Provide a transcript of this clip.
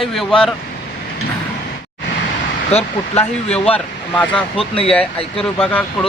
व्यवहार तर कुठलाही व्यवहार माझा होत नाही आहे. आयकर विभागाकडून.